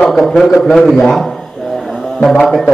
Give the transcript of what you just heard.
ကဖျၢၣ်ကဖျၢၣ်ရယၤ နဘၣ်ကတီ